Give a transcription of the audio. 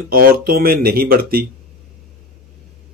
औरतों में नहीं बढ़ती।